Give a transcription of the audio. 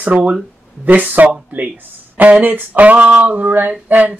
Role this song plays. And it's alright, and